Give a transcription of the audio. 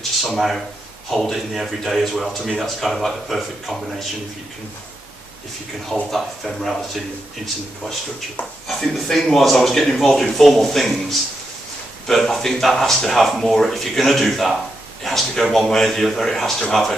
To somehow hold it in the everyday as well. To me, that's kind of like the perfect combination if you can hold that ephemerality into the quite structure. I think the thing was I was getting involved in formal things, but I think that has to have more, if you're going to do that, it has to go one way or the other. It has to have a